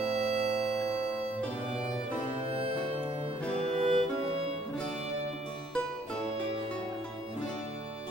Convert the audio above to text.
(no speech)